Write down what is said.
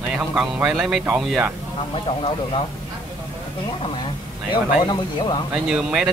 Này không cần phải lấy máy trộn gì à? Không, máy trộn đâu được đâu. Cứng ngắc mà. Này lấy nó mới dẻo lận. Nó như máy.